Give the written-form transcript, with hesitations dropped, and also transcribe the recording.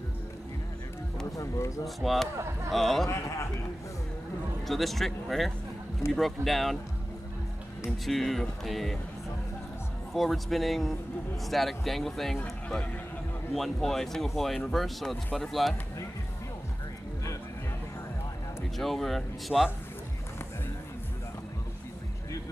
One more time, what was that? Swap. Up. So this trick right here can be broken down into a forward spinning static dangle thing, but one poi, single poi in reverse. So this butterfly. Reach over, swap.